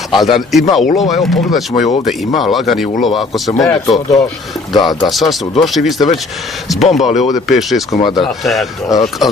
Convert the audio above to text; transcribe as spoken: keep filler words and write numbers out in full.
Ali da ima ulova, evo pogledat ćemo i ovdje, ima lagani ulova, ako se mogu to... Tek smo došli. Da, da, sad smo došli, vi ste već zbombali ovdje pet šest komada. A tek došli. A, a,